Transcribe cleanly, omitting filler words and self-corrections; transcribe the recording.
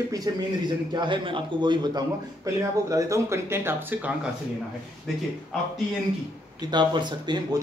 पीछे main reason क्या है मैं आपको वही बताऊंगा। पहले मैं आपको बता देता हूँ कंटेंट आपसे कहाँ कहाँ से लेना है। देखिए, आप TN की किताब पढ़ सकते हैं, बहुत।